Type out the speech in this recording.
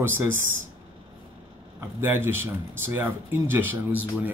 Process of digestion. So you have ingestion, which is when you